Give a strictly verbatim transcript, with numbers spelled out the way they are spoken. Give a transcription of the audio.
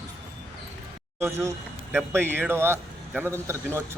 రోజు డెబ్బై ఏడవ గణతంత్ర దినోత్సవం.